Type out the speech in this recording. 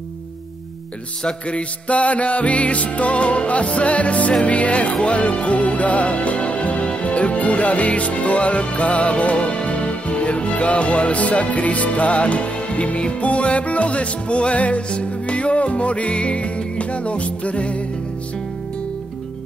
El sacristán ha visto hacerse viejo al cura, el cura ha visto al cabo y el cabo al sacristán, y mi pueblo después vio morir a los tres.